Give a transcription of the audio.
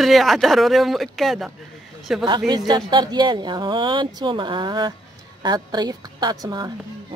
الريحة ضروري ومؤكده. شوفوا خبيز ديال الدار ديالي، ها أنتم، هاد الطريف قطعت معاه.